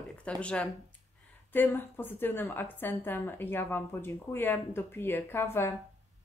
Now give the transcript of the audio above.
Także tym pozytywnym akcentem ja Wam podziękuję, dopiję kawę.